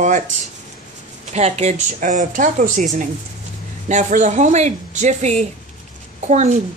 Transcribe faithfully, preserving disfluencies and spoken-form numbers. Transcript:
Bought package of taco seasoning. Now for the homemade Jiffy corn.